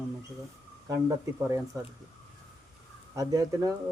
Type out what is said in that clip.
നമുക്ക് കണ്ടെത്തി പറയാൻ സാധിക്കും. അദ്ദേഹത്തിന്.